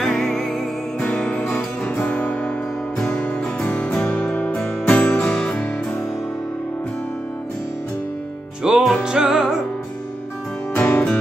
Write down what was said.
Georgia.